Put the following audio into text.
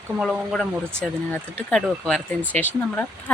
മുളകും കൂടെ മുറിച്ച് അതിനകത്തിട്ട് കടുവൊക്കെ വറുത്തതിന് ശേഷം നമ്മുടെ.